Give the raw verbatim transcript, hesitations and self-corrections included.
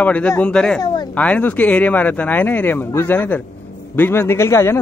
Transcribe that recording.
इधर घूमता रहे, आए ना तो उसके एरिया में आ रहता ना, आए ना एरिया में घुस जाना, इधर बीच में निकल के आ जाना।